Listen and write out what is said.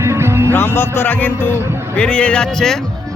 রামভক্তরা কিন্তু বেরিয়ে যাচ্ছে।